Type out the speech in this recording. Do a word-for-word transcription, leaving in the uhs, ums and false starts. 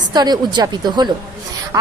স্তরে উদযাপিত হলো।